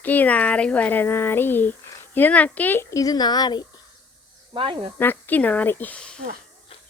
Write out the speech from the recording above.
നക്കി നാറി പരനാറി. ഇത് നക്കി, ഇത് നാറി, നക്കി നാറി.